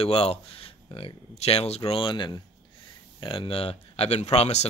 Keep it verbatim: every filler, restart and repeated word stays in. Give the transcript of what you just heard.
Well. The channel's growing, and and uh, I've been promising.